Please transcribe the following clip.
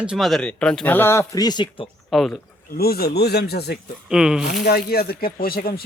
ಮಾದರಿ. ಟ್ರಂಚ್. ನೆಲ ಫ್ರೀ ಸಿಕ್ತು. ಲೂಸ್ ಲೂಸ್ ಅಂಶ ಸಿಕ್ತು. ಹಂಗಾಗಿ ಅದಕ್ಕೆ ಪೋಷಕಾಂಶ.